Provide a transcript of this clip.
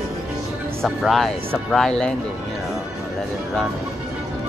Surprise, surprise landing, let it run.